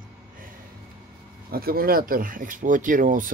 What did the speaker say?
Аккумулятор эксплуатировался.